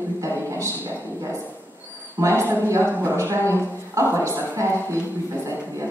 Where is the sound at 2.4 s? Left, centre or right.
Right.